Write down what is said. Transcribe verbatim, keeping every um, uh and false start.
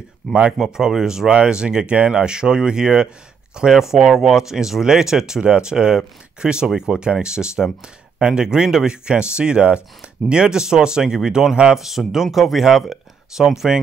Magma probably is rising again. I show you here, clear forward is related to that uh, Krýsuvík volcanic system. And the Grindavik, you can see that near the source, we don't have Sundhnúka, we have something.